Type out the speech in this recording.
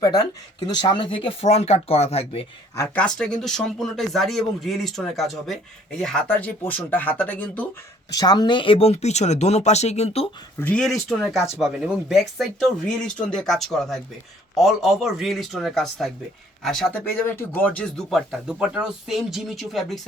Pattern, কিন্তু সামনে থেকে ফ্রন্ট কাট করা থাকবে। আর কাজটা কিন্তু সম্পূর্ণটাই জারি এবং রিয়েল স্টোনের কাজ হবে। এই যে হাতার যে পোর্শনটা, হাতাটা কিন্তু সামনে এবং পিছনে দোনো পাশেই কিন্তু রিয়েল স্টোনের কাজ পাবেন এবং ব্যাক সাইডটাও রিয়েল স্টোন দিয়ে কাজ করা থাকবে। All over real স্টোনের কাজ থাকবে। আর সাথে পেয়ে যাবেন একটি gorgeous dupatta. দুপাট্টারও same Jimmy Choo fabrics.